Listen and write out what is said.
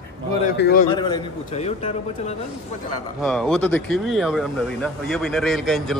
हाँ, फिर हमारे वाले ने पूछा, ये टायरों पर चला था, उस पर चला था। हाँ, वो तो देखी भी हमने भी ना, ये भी ना रेल का इंजन।